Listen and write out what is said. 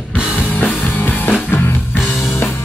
(no speech)